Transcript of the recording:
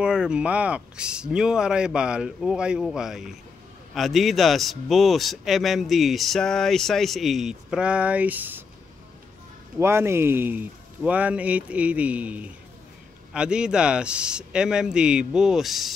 Max, new arrival, ukay ukay. Adidas Boost MMD, size 8, price 18 1880. Adidas MMD Boost.